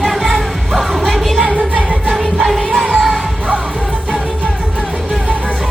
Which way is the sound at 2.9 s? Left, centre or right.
Centre.